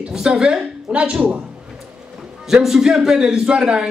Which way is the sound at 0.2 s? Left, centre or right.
Centre.